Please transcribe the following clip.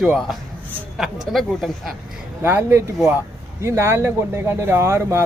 പോവാ, അഞ്ചെണ്ണം കൂട്ടണ്ട, നാലിനേറ്റ് പോവാ. ഈ നാലിനെ കൊണ്ടേക്കാണ്ട് ഒരു 6 മാസം.